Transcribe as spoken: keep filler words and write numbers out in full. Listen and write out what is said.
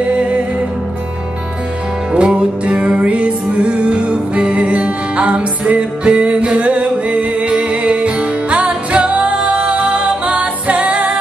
Water is moving, I'm slipping away. I throw myself.